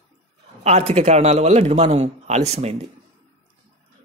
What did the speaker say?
ఆర్థిక కారణాల వల్ల నిర్మాణం ఆలస్యమైంది.